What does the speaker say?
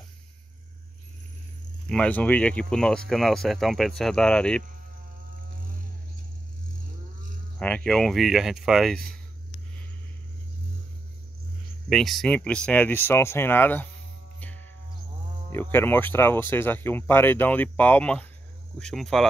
Mais um vídeo aqui pro nosso canal Sertão Pé de Serra do Araripe. Aqui é um vídeo que a gente faz bem simples, sem edição, sem nada. Eu quero mostrar a vocês aqui um paredão de palma. Costumo falar.